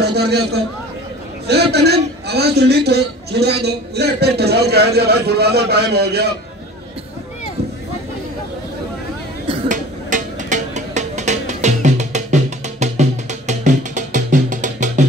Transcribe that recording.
कर दिया उसको। सर तने आवाज सुन ली तो छुड़वा दो उधर पे। कह दिया भाई छुड़वा दो, टाइम हो गया।